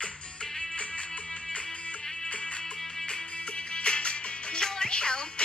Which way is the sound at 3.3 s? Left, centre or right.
Left.